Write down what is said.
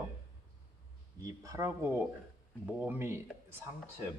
이 팔하고 몸이 상체.